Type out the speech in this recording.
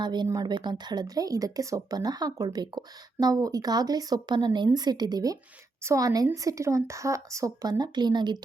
ನಾವೇನು ಮಾಡಬೇಕಂತ ಹೇಳಿದ್ರೆ ಇದಕ್ಕೆ ಸೊಪ್ಪನ್ನು ಹಾಕ್ಕೊಳ್ಬೇಕು. ನಾವು ಈಗಾಗಲೇ ಸೊಪ್ಪನ್ನು ನೆನೆಸಿಟ್ಟಿದ್ದೀವಿ. ಸೊ ಆ ನೆನೆಸಿಟ್ಟಿರುವಂತಹ ಸೊಪ್ಪನ್ನು ಕ್ಲೀನಾಗಿ.